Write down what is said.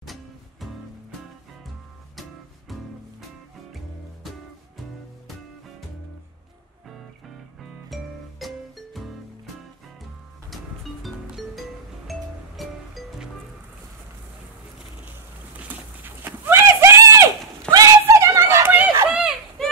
Mwizi! Mwizi jamani, mwizi!